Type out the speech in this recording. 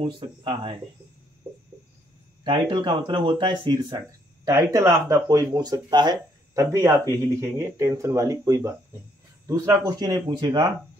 पूछ सकता है। टाइटल का मतलब होता है शीर्षक। Title of the poem पूछ सकता है, तब भी आप यही लिखेंगे, टेंशन वाली कोई बात नहीं। दूसरा क्वेश्चन ये पूछेगा।